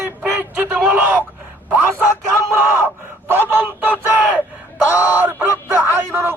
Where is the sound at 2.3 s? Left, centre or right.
Right.